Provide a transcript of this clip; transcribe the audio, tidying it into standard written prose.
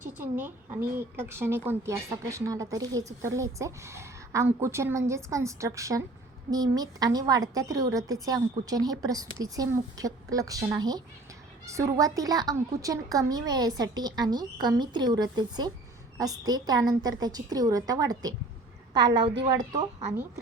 चिन्हे आणि लक्षणे कोणती असा प्रश्न आला तरी हेच उत्तर लिहायचं आहे. आकुंचन म्हणजेच कन्स्ट्रक्शन. नियमित आणि वाढत्या तीव्रतेचे आकुंचन हे प्रसूतीचे मुख्य लक्षण आहे. सुरुवातीला आकुंचन कमी वेळेसाठी आणि कमी तीव्रतेचे असते, त्यानंतर त्याची तीव्रता वाढते, कालावधी वाढतो आणि.